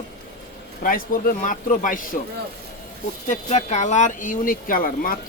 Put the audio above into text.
Price পড়বে মাত্র 2200। প্রত্যেকটা colour unique colour, মাত্র।